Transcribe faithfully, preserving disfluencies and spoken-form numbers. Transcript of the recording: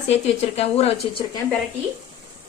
சேர்த்து வச்சிருக்கேன், ஊற வச்சு வச்சிருக்கேன் பெரட்டி.